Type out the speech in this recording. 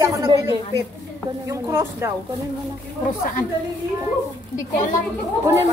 Ako nagliligpit. Yung cross daw. Cross saan? Hindi ko alam. Kunin.